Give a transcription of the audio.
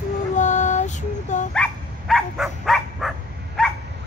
Şurada. Bak.